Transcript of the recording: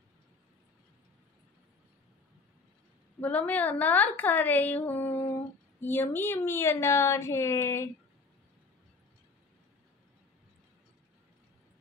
बोलो मैं अनार खा रही हूँ, यमी यमी अनार है।